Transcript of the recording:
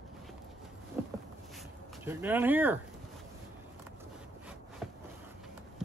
Check down here.